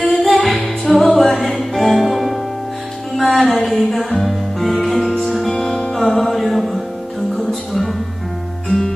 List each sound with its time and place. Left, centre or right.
0.1 s music: centre
5.8 s music: left
6.0 s music: centre